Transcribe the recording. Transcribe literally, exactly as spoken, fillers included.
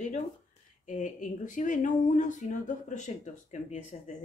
Eh, inclusive no uno, sino dos proyectos que empieces desde